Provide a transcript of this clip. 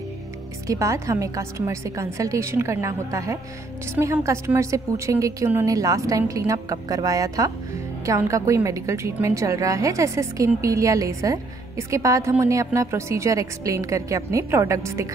इसके बाद हमें कस्टमर से कंसल्टेशन करना होता है, जिसमें हम कस्टमर से पूछेंगे कि उन्होंने last time clean up कब करवाया था, क्या उनका कोई मेडिकल ट्रीटमेंट चल रहा है जैसे स्किन पील या लेज़र। इसके बाद हम उन्हें अपना प्रोसीजर एक्सप्लेन करके अपने प्रोडक्ट्स दिखा।